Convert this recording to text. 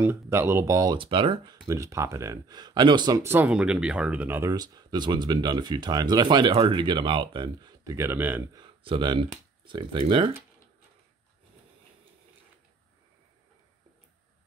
That little ball, it's better. And then just pop it in. I know some of them are going to be harder than others. This one's been done a few times, and I find it harder to get them out than to get them in. So then, same thing there.